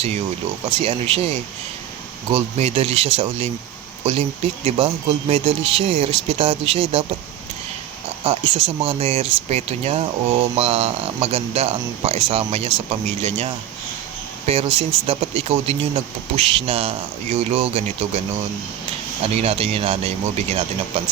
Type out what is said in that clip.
Si Yulo. Kasi ano siya eh, gold medalist siya sa Olympic, di ba? Gold medalist siya eh, respetado siya eh. Dapat isa sa mga nirespeto niya o maganda ang pakisama niya sa pamilya niya. Pero since dapat ikaw din yung nagpo-push na, "Yulo, ganito, ganun. Ano yun natin yung nanay mo, bigyan natin ng pansin."